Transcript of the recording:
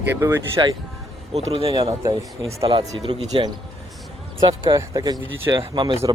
Jakie były dzisiaj utrudnienia na tej instalacji, drugi dzień. Cewkę, tak jak widzicie, mamy zrobioną.